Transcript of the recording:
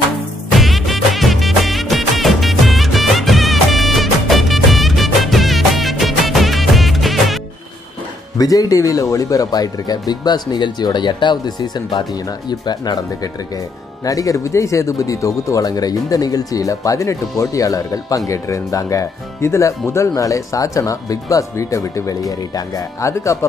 விஜய் டிவியில் ஒளிபரப்பாயிட்டு இருக்க big pass நிகழ்ச்சியோட 8வது சீசன் பார்த்தீங்கன்னா இப்போ நடந்துகிட்டு இருக்கு. நடிகர் விஜய் சேதுபதி தொகுத்து வழங்குற இந்த நிகழ்ச்சியில 18 போட்டியாளர்கள் பங்கேற்றிருந்தாங்க. இதுல முதல் நாளே சாச்சனா பிக் பாஸ் வீட்டை விட்டு வெளியேறிட்டாங்க. அதுக்கப்புறம்